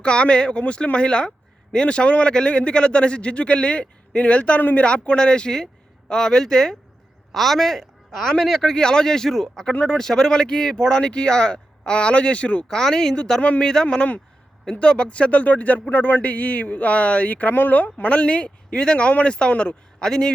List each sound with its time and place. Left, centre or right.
0.0 s speech: left
12.6 s speech: centre; by 17.5 s left
17.5 s speech: left
18.1 s speech: left